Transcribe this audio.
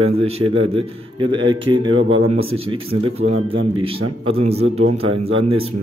Benzeri şeylerdir. Ya da erkeğin eve bağlanması için ikisini de kullanabilen bir işlem. Adınızı, doğum tarihinizi, anne isminizi,